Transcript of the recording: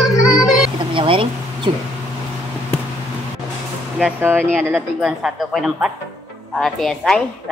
Kita punya wiring. Cuy. Guys, so ini adalah Tiguan 1.4 TSI.